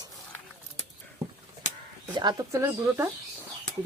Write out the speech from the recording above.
এই যে আতপ চালের গুঁড়োটা।